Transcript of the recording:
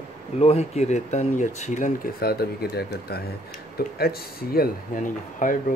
लोहे की रेतन या छीलन के साथ अभिक्रिया करता है तो HCl यानी